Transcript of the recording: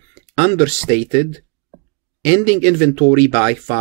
Understated ending inventory by